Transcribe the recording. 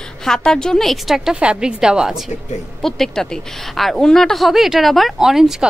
হাতার জন্য এক্সট্রা একটা ফ্যাব্রিক্স দেওয়া আছে প্রত্যেকটাতেই। আর ওড়নাটা হবে এটার আবার অরেঞ্জ।